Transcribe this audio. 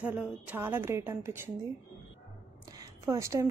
అసలు చాలా గ్రేట్ అనిపించింది. First time.